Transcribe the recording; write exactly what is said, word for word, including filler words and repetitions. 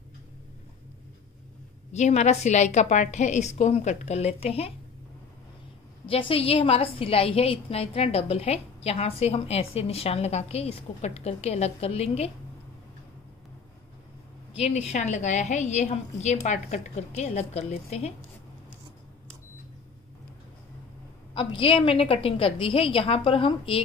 ये हमारा सिलाई का पार्ट है, इसको हम कट कर लेते हैं। जैसे ये हमारा सिलाई है, इतना इतना डबल है, यहाँ से हम ऐसे निशान लगा के इसको कट करके अलग कर लेंगे। ये निशान लगाया है, ये हम ये पार्ट कट करके अलग कर लेते हैं। अब ये मैंने कटिंग कर दी है। यहाँ पर हम एक।